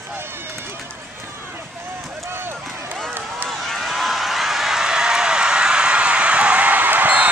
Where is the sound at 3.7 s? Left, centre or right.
Centre.